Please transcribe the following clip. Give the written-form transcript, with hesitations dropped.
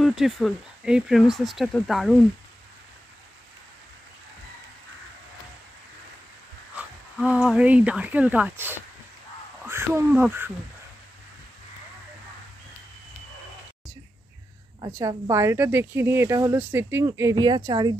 Beautiful, এই প্রেমিসেসটা তো দারুণ। আর এই নারকেল গাছ অসম্ভব সুন্দর। আচ্ছা, বাইরেটা দেখিনি, এটা হলো সিটিং এরিয়া। চারিদিকে।